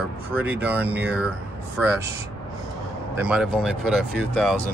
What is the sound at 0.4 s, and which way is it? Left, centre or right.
Speech, centre.